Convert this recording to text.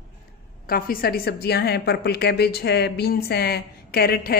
काफ़ी सारी सब्जियां हैं, पर्पल कैबेज है, बीन्स हैं, कैरेट है।